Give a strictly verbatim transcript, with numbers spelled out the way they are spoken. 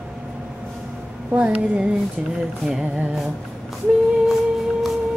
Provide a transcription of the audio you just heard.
Why didn't you tell me?